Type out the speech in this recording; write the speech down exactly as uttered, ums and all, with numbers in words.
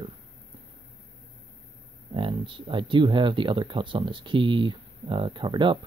And I do have the other cuts on this key uh, covered up.